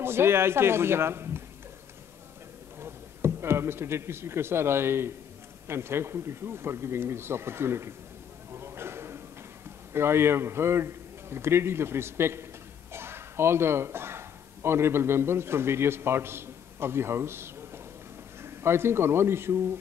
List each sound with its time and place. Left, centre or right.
0.0 s a man's voice: right
2.8 s a man's voice: right
8.5 s a sound: right
9.9 s a man's voice: right